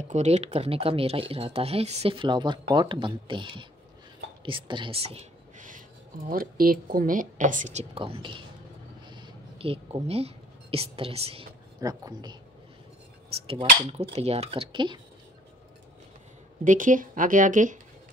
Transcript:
Decorate करने का मेरा इरादा है, इससे फ्लावर पॉट बनते हैं इस तरह से। और एक को मैं ऐसे चिपकाऊंगी, एक को मैं इस तरह से रखूँगी। उसके बाद इनको तैयार करके देखिए आगे आगे।